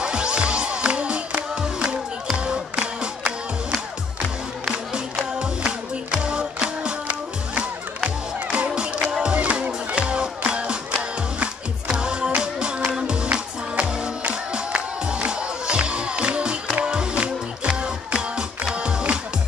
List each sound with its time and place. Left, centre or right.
0.0 s music: centre
4.6 s music: centre